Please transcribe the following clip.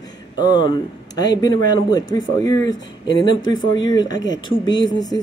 I ain't been around them, what, 3-4 years? And in them 3-4 years, I got two businesses.